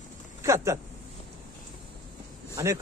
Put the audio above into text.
Kat, tat. Ane.